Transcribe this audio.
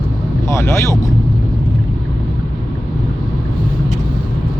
Hala yok.